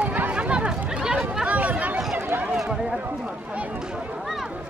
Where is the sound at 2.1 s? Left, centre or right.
Right.